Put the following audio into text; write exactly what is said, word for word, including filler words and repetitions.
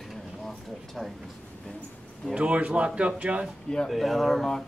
Yeah, locked up tight. It's bent. Yeah. Doors locked up, John? Yeah, Yeah, they are they're- locked.